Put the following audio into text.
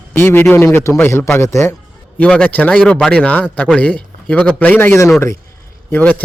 ಈ ವಿಡಿಯೋ ನಿಮಗೆ ತುಂಬ ಹೆಲ್ಪ್ ಆಗುತ್ತೆ. ಇವಾಗ ಚೆನ್ನಾಗಿರೋ ಬಾಡಿನ ತಗೊಳ್ಳಿ. ಇವಾಗ ಪ್ಲೈನ್ ಆಗಿದೆ ನೋಡ್ರಿ. ಇವಾಗ.